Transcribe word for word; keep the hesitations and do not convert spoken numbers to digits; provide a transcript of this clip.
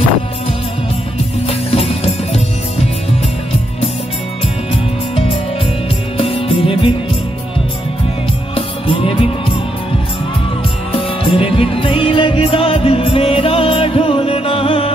तेरे बिन तेरे बिन तेरे बिन नहीं लगदा दिल मेरा ढोलना।